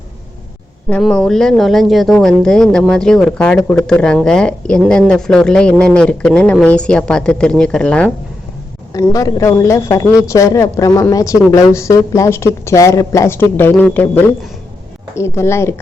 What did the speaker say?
நம்ம உள்ளே நுழைஞ்சதும் வந்து இந்த மாதிரி ஒரு கார்டு கொடுத்துட்றாங்க. எந்தெந்த ஃப்ளோரில் என்னென்ன இருக்குன்னு நம்ம ஈஸியாக பார்த்து தெரிஞ்சுக்கிறலாம். அண்டர் கிரவுண்டில் ஃபர்னிச்சர், அப்புறமா matching blouse, plastic chair, plastic dining table இதெல்லாம் இருக்குது.